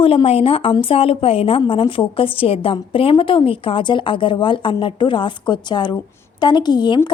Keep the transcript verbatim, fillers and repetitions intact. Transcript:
అనుకూలమైన అంశాలపైన మనం ఫోకస్ చేద్దాం. ప్రేమతో మీ కాజల్ అగర్వాల్ అన్నట్టు రాసుకొచ్చారు. తనకి ఏం.